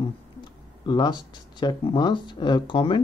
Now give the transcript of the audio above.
last check must comment.